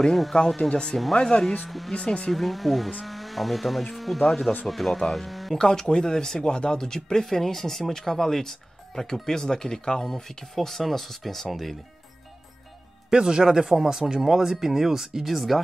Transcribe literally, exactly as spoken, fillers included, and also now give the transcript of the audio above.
Porém, o carro tende a ser mais arisco e sensível em curvas, aumentando a dificuldade da sua pilotagem. Um carro de corrida deve ser guardado de preferência em cima de cavaletes, para que o peso daquele carro não fique forçando a suspensão dele. Peso gera deformação de molas e pneus e desgaste.